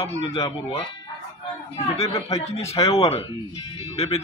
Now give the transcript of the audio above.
बुंगोन जोंहा बर'आ, मुथथे बे फाइखिनि सायाव आरो बेबायदि।